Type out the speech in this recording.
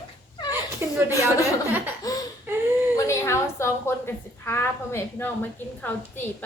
กินผู้เดียวเด้อ มื้อนี้เฮาสองคนก็สิพาพ่อแม่พี่น้องมากินข้าวจี่ปลา